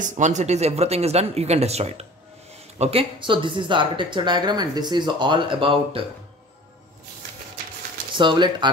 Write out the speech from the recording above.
Once it is everything is done, you can destroy it. Okay, so this is the architecture diagram, and this is all about servlet.